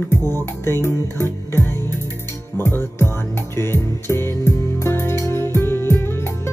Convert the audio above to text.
Cuộc tình thật đầy, mở toàn chuyện trên mây.